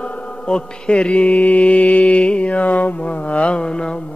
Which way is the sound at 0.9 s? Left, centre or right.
Left.